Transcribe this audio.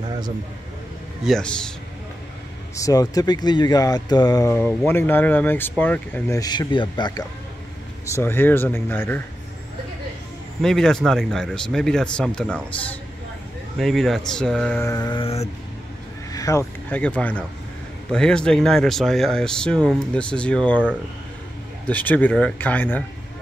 Has them. Yes. So typically you got one igniter that makes spark, and there should be a backup. So here's an igniter. Maybe that's not igniters. Maybe that's something else. Maybe that's hell, heck if I know. But here's the igniter, so I assume this is your distributor, kinda.